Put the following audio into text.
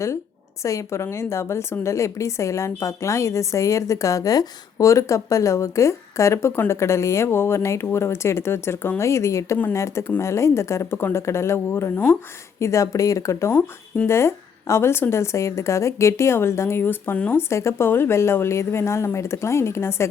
செய்ய போகிறோங்க. இந்த அவல் சுண்டல் எப்படி செய்யலான்னு பார்க்கலாம். இது செய்யறதுக்காக ஒரு கப் அளவுக்கு கருப்பு கொண்டக்கடலையை ஓவர் நைட் ஊற வச்சு எடுத்து வச்சுருக்கோங்க. இது 8 மணி நேரத்துக்கு மேலே இந்த கருப்பு கொண்டக்கடலை ஊறணும். இது அப்படியே இருக்கட்டும். இந்த அவல் சுண்டல் செய்கிறதுக்காக கெட்டி அவல் தாங்க யூஸ் பண்ணணும். சிகப்பு அவல், வெள்ளை அவல் எது வேணாலும் நம்ம எடுத்துக்கலாம். இன்றைக்கி நான்